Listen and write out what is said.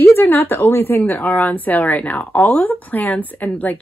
Seeds are not the only thing that are on sale right now. All of the plants and like